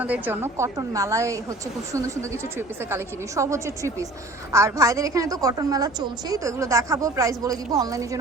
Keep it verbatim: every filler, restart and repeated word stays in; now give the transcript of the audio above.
আপনাদের জন্য কটন মেলায় হচ্ছে খুব সুন্দর সুন্দর কিছু থ্রি পিসের কালেকশন, সব হচ্ছে থ্রি পিস। আর ভাইদের এখানে তো কটন মেলা চলছেই, তো এগুলো দেখাবো, প্রাইস বলে দিব অনলাইনের জন্য।